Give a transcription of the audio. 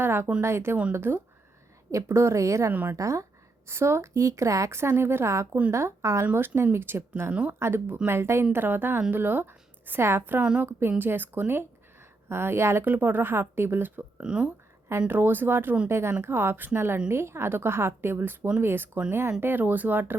రాకుండా అయితే ఉండదు, ఎప్పుడో రేర్ అనమాట. సో ఈ క్రాక్స్ అనేవి రాకుండా ఆల్మోస్ట్ నేను మీకు చెప్తున్నాను. అది మెల్ట్ అయిన తర్వాత అందులో సాఫ్రాన్ ఒక పిన్ చేసుకొని, యాలకుల powder half table spoon and rose water ఉంటే కనుక ఆప్షనల్ అండి, అదొక half table spoon వేసుకోండి. అంటే రోజ్ వాటర్.